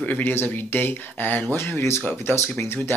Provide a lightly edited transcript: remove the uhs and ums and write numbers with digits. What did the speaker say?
Videos every day and watch my videos without skipping through.